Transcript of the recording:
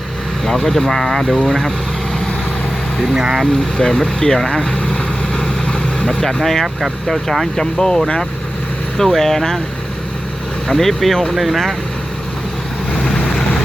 เราก็จะมาดูนะครับ ทีมงานเสริมรถเกี่ยวนะฮะ มาจัดให้ครับกับเจ้าช้างจัมโบ้นะครับ ตู้แอร์นะฮะ อันนี้ปี61นะฮะ